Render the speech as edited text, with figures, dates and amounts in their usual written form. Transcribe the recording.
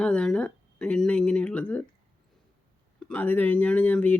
അതാണ് എണ്ണ ഇങ്ങനെയുള്ളത്. അത് കഴിഞ്ഞാണ് ഞാൻ.